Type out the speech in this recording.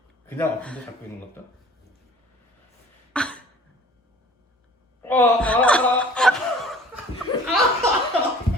그냥 아픈데 잡고 있는 것도?